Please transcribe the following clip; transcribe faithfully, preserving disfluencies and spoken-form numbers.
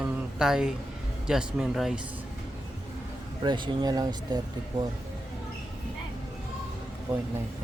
Thai jasmine rice. Presyo niya lang is thirty-four point nine.